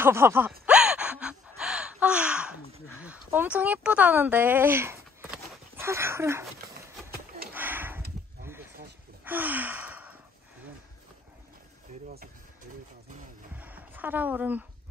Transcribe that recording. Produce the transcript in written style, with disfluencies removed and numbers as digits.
봐봐. 아, 엄청 예쁘다는데. 사라오름. 사라오름.